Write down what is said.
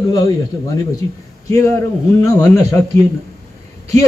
यस्तो भनेपछि के गरौँ, हुन्न भन्न सकिएन। के।